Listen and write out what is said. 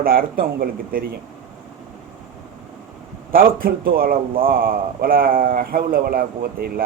அர்த்தம் உங்களுக்கு தெரியும். தவக்கல்து அலல்லாஹ் வலா ஹவுல வலா குவத்த இல்லா.